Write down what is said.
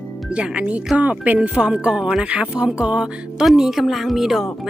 อย่างอันนี้ก็เป็นฟอร์มกอนะคะ ฟอร์มกอต้นนี้กำลังมีดอก